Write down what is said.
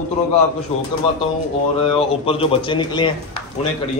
कबूतरों का आपको शो करवाता हूँ और ऊपर जो बच्चे निकले हैं उन्हें कड़ियाँ।